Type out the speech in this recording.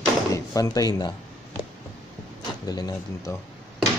Okay, pantay na. Tanggalin natin to.